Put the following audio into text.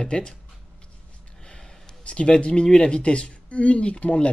Tête, ce qui va diminuer la vitesse uniquement de la